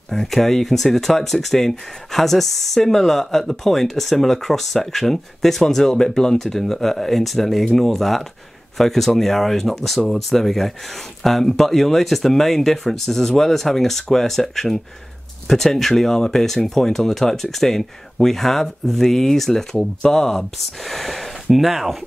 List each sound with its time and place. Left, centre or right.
0.1 s speech: centre
20.0 s speech: centre
20.3 s speech: centre